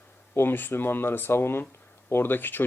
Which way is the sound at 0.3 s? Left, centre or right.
Left.